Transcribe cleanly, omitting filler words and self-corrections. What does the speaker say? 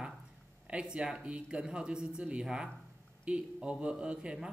，x 加一根号就是这里哈，1 over 2可以吗？